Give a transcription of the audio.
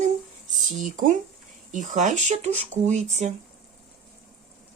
Сіком і хай ще тушкується.